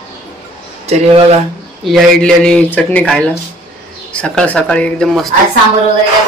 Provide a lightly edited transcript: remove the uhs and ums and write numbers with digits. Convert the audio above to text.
तर हे बघा, या इडली आणि चटणी खायला सकाळ सकाळी एकदम मस्त. आज सांबर वगैरे काय.